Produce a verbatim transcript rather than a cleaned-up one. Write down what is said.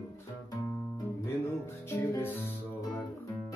Минут через сорок.